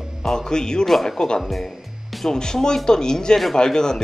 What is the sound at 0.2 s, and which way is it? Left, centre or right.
Speech, centre.